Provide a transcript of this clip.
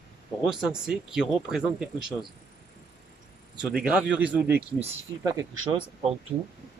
Recensées qui représentent quelque chose. Sur des gravures isolées qui ne signifient pas quelque chose, en tout,